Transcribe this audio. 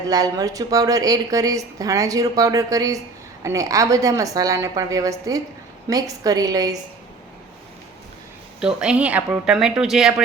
લાલ મરચું powder add કરીશ, ધાણા જીરું પાવડર કરીશ અને આ બધા મસાલાને પણ વ્યવસ્થિત મિક્સ કરી લઈશ. તો અહીં આપણું ટમેટું જે આપણે